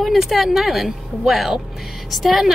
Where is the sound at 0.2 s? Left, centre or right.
Centre.